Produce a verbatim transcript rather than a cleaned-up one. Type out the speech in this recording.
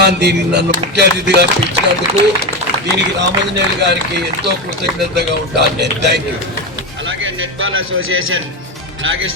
దీనికి నన్ను ముఖ్య అతిథిగా పిలిచినందుకు దీనికి రామాంజనేయులు గారికి ఎంతో కృతజ్ఞతగా ఉంటాను నేను. Thank you. అలాగే నెట్బాల్ అసోసియేషన్ నాగేశ్వర.